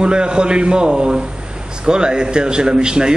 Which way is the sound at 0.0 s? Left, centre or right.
Right.